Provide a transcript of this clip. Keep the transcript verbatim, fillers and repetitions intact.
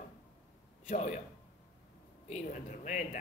Llovió. Vino una tormenta.